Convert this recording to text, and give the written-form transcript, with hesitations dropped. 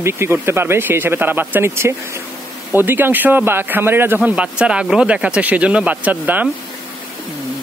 বিক্রি করতে পারবে সেই হিসাবে তারা বাচ্চা নিচ্ছে। অধিকাংশ বা খামারিরা যখন বাচ্চার আগ্রহ দেখাচ্ছে সেজন্য বাচ্চার দাম